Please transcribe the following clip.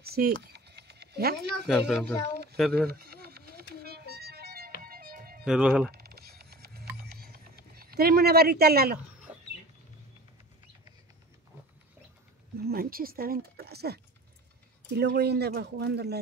Sí. ¿Ya? Espera, espera, espera. Espérate, espérate. A ver, bájala. Tráeme una varita, Lalo. No manches, estaba en tu casa. Y luego ahí andaba jugando la.